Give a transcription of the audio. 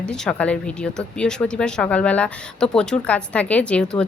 দিন সকালের ভিডিও। তো বৃহস্পতিবার সকালবেলা তো প্রচুর কাজ থাকে, যেহেতু।